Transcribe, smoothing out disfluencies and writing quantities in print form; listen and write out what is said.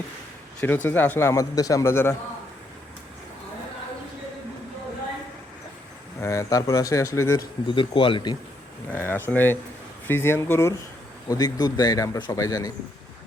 সেটা হচ্ছে যে আসলে আমাদের দেশে আমরা যারা তারপরে আসে আসলে এদের দুধের কোয়ালিটি। আসলে ফ্রিজিয়ান গরুর অধিক দুধ দেয়, এটা আমরা সবাই জানি।